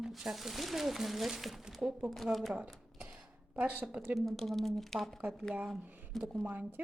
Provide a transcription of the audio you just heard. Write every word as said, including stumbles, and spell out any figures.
Почати відео з невеличких покупок в Аврорі. Перше, потрібна була мені папка для документів.